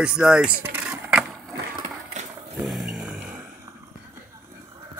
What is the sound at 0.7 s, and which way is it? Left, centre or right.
Vehicle, right.